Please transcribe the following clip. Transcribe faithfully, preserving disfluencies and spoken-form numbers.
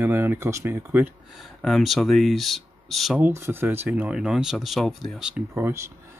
They only cost me a quid. Um, so these sold for thirteen ninety-nine, so they sold for the asking price.